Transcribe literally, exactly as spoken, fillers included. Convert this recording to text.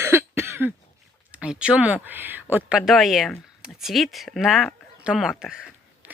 Чому отпадає цвіт на томатах?